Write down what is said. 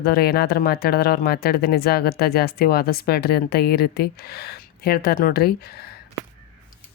ಏನಾದರೂ ಮಾತಾಡಿದ್ರೆ ಅವ್ರು ಮಾತಾಡಿದ ನಿಜ ಆಗುತ್ತೆ, ಜಾಸ್ತಿ ವಾದಿಸ್ಬೇಡ್ರಿ ಅಂತ ಈ ರೀತಿ ಹೇಳ್ತಾರೆ ನೋಡ್ರಿ.